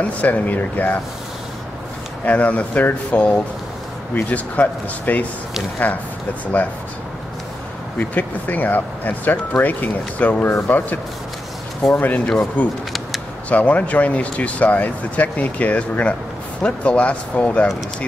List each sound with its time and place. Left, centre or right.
0.0 s speech: left
2.2 s speech: left
6.4 s speech: left
8.0 s speech: left
11.9 s speech: left